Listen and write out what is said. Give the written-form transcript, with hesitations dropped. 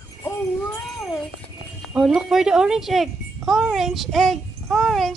Oh, where? Oh, look for the orange egg. Orange egg. Orange.